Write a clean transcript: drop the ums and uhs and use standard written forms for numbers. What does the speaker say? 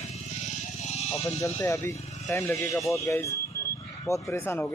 अपन चलते हैं, अभी टाइम लगेगा बहुत गाइज, बहुत परेशान हो गए।